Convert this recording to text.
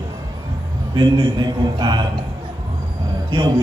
เป็นหนึ่งในโครงการ เที่ยว